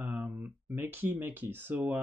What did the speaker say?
Makey Makey. So